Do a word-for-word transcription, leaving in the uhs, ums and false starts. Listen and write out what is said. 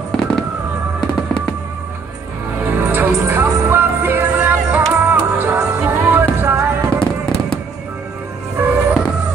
ท่องคำว่าเพียงและพอจากหัวใจ